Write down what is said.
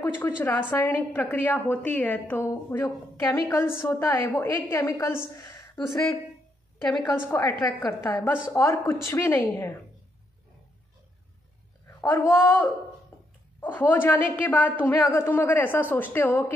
कुछ कुछ रासायनिक प्रक्रिया होती है, तो जो केमिकल्स होता है वो एक केमिकल्स दूसरे केमिकल्स को अट्रैक्ट करता है, बस, और कुछ भी नहीं है। और वो हो जाने के बाद तुम अगर ऐसा सोचते हो कि।